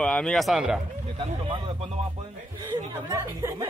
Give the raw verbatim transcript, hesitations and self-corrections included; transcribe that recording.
Amiga Sandra. De tanto mango después no van a poder ni comer, ni comer.